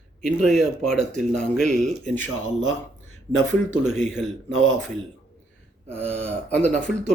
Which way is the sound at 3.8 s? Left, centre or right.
Left.